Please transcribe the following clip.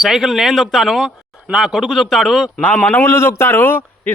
Cycle నేను దొక్కుతాను, నా కొడుకు దొక్కుతాడు, నా మనవుళ్ళు దొక్కుతారు. ఈ